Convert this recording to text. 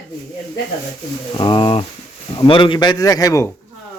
দেখা যায় সুন্দর। ও, মরম কি বাড়িতে যা খাইবো?